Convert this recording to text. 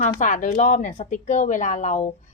ความสะอาดโดยรอบเนี่ยสติกเกอร์เวลาเรา